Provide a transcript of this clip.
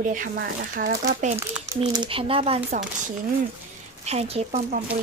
เดทามะนะคะ แล้วก็เป็นมินิแพนด้า bun 2ชิ้น แพนเค้กปอมปอมปุ